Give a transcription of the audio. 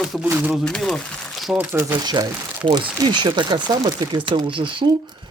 Просто буде зрозуміло, що це за чай. Ось, і ще така сама, тільки це вже шу.